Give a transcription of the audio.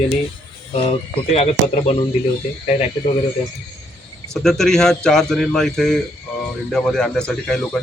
त्यांनी खोटे कागदपत्र बनवून दिले होते, काही रॅकेट वगैरे होते असं? सध्या तरी ह्या चार जणींना इथे इंडियामध्ये आणण्यासाठी काही लोकांनी.